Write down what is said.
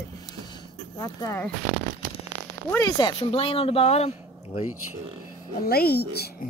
Right there. What is that from laying on the bottom? Leech. A leech?